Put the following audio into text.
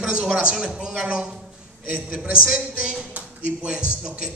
En sus oraciones pónganlo presente. Y pues los que